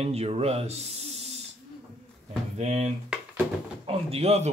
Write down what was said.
Dangerous. And then on the other